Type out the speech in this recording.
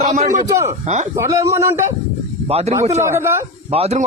వచ్చాను. తోటలో ఏమన్నా అంటే బాత్రూమ్ వచ్చావా? బాత్రూమ్.